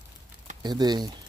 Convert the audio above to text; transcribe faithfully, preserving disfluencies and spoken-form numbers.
Es de